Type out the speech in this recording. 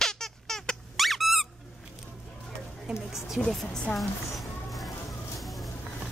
It makes two different sounds.